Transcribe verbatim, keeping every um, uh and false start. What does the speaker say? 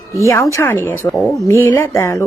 ရောင်းချနေတယ်ဆိုတော့မြေလက်တံလို့။